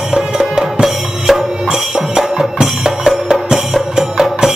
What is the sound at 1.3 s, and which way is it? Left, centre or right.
Music, centre.